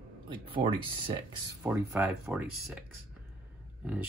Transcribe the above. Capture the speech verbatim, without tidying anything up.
Like forty-six, forty-five, forty-six. And it